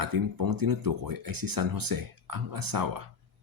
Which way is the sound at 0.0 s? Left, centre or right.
Right.